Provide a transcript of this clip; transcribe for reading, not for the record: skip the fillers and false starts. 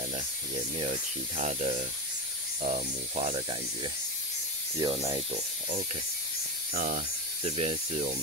呢，也没有其他的母花的感觉，只有那一朵。OK，那这边是我们。